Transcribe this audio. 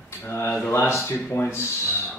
The last 2 points.